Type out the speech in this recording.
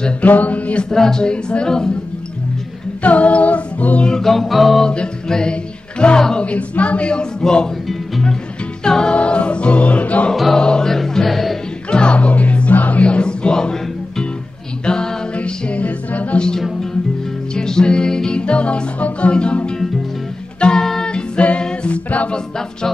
Że plon jest raczej zerowy, to z ulgą odetchnęli, klawo, więc mamy ją z głowy. To z ulgą odetchnęli, klawo, więc mamy ją z głowy. I dalej się z radością cieszyli dolą spokojną, tak ze sprawozdawczością.